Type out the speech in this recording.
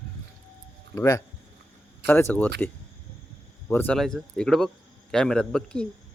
बब्या, चालायचं का वरती? वर चालायचं? इकडं बघ, कॅमेऱ्यात बघ की.